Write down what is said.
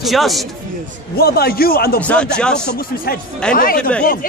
Just? What about you and the bomb that dropped on Muslims' heads? End of debate.